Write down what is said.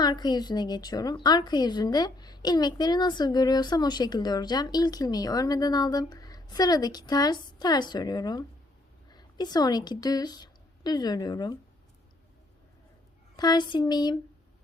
Arka yüzüne geçiyorum. Arka yüzünde ilmekleri nasıl görüyorsam o şekilde öreceğim. İlk ilmeği örmeden aldım. Sıradaki ters ters örüyorum. Bir sonraki düz düz örüyorum. Ters ilmeğim.